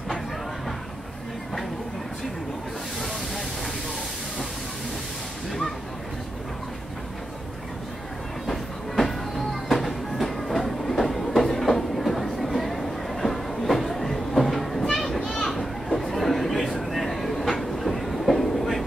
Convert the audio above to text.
そうだね、匂いするね。